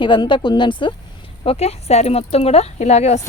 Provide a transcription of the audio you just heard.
ఇవంతా కుందన్స్. ఓకే, శారీ మొత్తం కూడా ఇలాగే వస్తుంది.